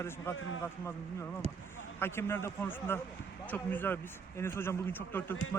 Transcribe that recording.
Kardeşim katılır mı katılmaz mı bilmiyorum ama hakemler de konusunda çok müzdaribiz. Enes Hocam bugün çok dört dörtlük.